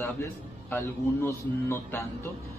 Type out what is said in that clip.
Algunos no tanto.